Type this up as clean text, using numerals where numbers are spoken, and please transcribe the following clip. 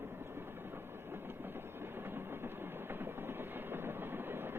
(no speech)